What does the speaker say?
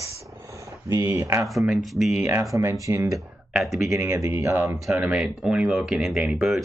The aforementioned at the beginning of the tournament, Oney Lorcan and Danny Burch.